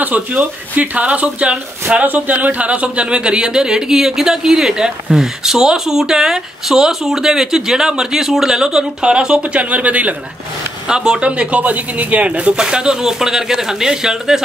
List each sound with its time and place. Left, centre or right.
0.0 s speech: right
2.0 s speech: right
10.9 s speech: centre